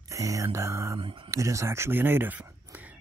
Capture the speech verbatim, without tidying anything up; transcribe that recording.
And um, it is actually a native.